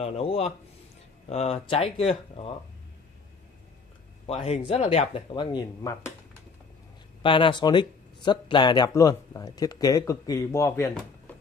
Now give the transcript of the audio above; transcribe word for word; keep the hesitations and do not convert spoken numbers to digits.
Nấu uh, cháy kia đó. Ngoại hình rất là đẹp này, các bác nhìn mặt Panasonic rất là đẹp luôn. Đấy, thiết kế cực kỳ bo viền.